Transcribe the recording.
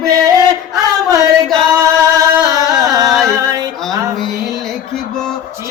আমার গায়। আমি লিখব।